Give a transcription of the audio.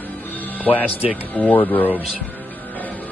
Plastic wardrobes.